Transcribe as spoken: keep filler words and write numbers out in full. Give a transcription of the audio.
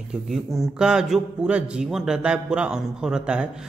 क्योंकि उनका जो पूरा जीवन रहता है, पूरा अनुभव रहता है।